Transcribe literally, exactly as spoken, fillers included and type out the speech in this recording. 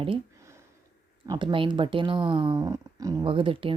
ಅದ್ರ ಮ್ಯಾಗಿನ ಬಟ್ಟೆನೂ ಒಗೆದಿಟ್ಟೀನಿ.